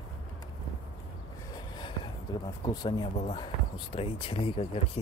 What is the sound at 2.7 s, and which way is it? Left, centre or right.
Speech, centre.